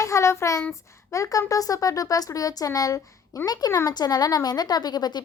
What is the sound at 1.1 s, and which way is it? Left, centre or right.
A woman's voice, left.